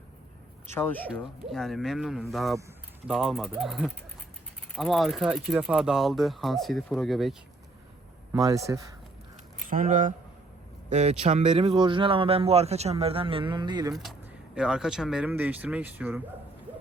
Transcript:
Çalışıyor. Yani memnunum. Daha dağılmadı. Ama arka iki defa dağıldı. Hans 7 Pro göbek. Maalesef. Sonra çemberimiz orijinal ama ben bu arka çemberden memnun değilim. Arka çemberimi değiştirmek istiyorum.